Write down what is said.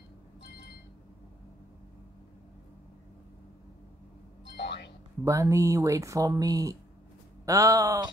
Bunny, wait for me. Oh.